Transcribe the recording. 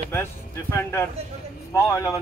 Best defender SPA 11.